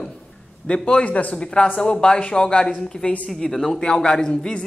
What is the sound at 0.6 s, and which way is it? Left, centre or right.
Speech, left.